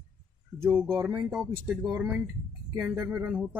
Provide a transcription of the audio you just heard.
जो government of state government के under में रन होता।